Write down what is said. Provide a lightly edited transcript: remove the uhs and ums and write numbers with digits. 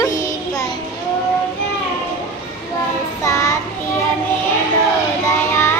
बरसाती।